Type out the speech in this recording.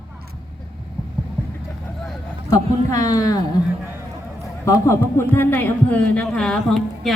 ขอบคุณค่ะ ขอขอบพระคุณท่านในอำเภอนะคะพร้อม